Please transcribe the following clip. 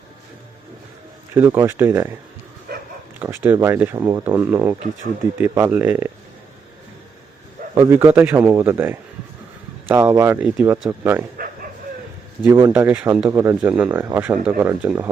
শুধু কষ্টই দেয়। কষ্টের বাইরে সম্ভবত অন্য কিছু দিতে পারলে অভিজ্ঞতাই সম্ভবত দেয়, তা আবার ইতিবাচক নয়, জীবনটাকে শান্ত করার জন্য নয়, অশান্ত করার জন্য।